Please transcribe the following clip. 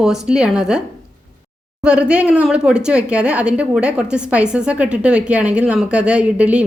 കോസ്റ്റ്ലിയാണത്. വെറുതെ ഇങ്ങനെ നമ്മൾ പൊടിച്ച് വെക്കാതെ അതിന്റെ കൂടെ കുറച്ച് സ്പൈസസൊക്കെ ഇട്ടിട്ട് വെക്കുകയാണെങ്കിൽ നമുക്കത് ഇഡ്ഡലിയും